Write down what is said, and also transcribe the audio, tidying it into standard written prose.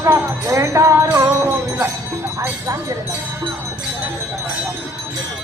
வேண்டாரோ.